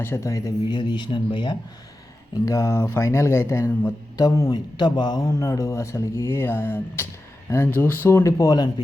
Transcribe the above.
ఆశతో అయితే వీడియో తీసినాను భయ్య. ఇంకా ఫైనల్గా అయితే ఆయన మొత్తం ఎంత బాగున్నాడు అసలుకి, ఆయన చూస్తూ ఉండిపోవాలనిపించింది.